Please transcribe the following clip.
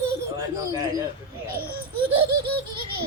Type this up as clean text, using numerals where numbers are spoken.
અવાજ ન કરાય, જાઓ, શૂટિંગ આવે.